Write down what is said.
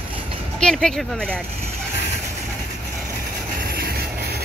Getting a picture for my dad.